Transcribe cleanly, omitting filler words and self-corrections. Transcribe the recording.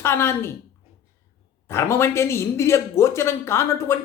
అధిష్టానాన్ని. ధర్మం అంటే ఇంద్రియ గోచరం కానటువంటి.